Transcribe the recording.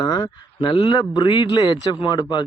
நல்ல ப்ரீடில் ஹெச்எஃப் மாடு.